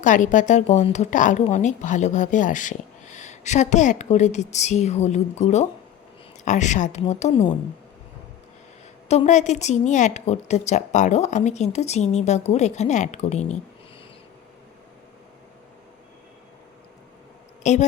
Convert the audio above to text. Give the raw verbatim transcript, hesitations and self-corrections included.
কারি পাতার গন্ধটা আরও অনেক ভালোভাবে আসে। সাথে অ্যাড করে দিচ্ছি হলুদ গুঁড়ো আর স্বাদ মতো নুন। তোমরা এতে চিনি অ্যাড করতে পারো, আমি কিন্তু চিনি বা গুড় এখানে অ্যাড করিনি। এবার।